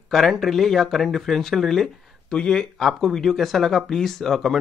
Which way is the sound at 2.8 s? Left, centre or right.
Centre.